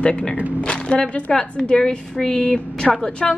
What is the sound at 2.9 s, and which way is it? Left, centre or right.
Speech, left.